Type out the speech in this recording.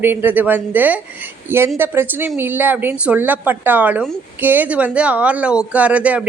அப்படின்றது வந்து எந்த பிரச்சனையும் இல்லை அப்படின்னு சொல்லப்பட்டாலும் கேது வந்து 6ல் உட்கார்றது.